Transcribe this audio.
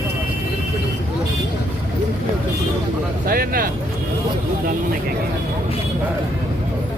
Sayanna.